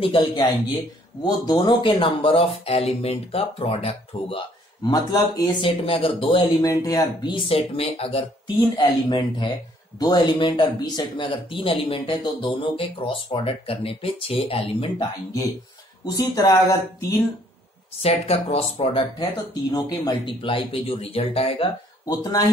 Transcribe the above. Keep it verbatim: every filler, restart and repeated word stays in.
निकल के आएंगे वो दोनों के number of element का प्रोडक्ट होगा। मतलब ए सेट में अगर दो एलिमेंट है और बी सेट में अगर तीन एलिमेंट है, दो एलिमेंट और बी सेट में अगर तीन एलिमेंट है तो दोनों के क्रॉस प्रोडक्ट करने पे छह एलिमेंट आएंगे। उसी तरह अगर तीन सेट का क्रॉस प्रोडक्ट है तो तीनों के मल्टीप्लाई पे जो रिजल्ट आएगा उतना ही।